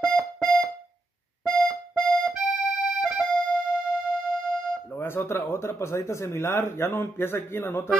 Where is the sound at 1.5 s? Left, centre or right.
Centre.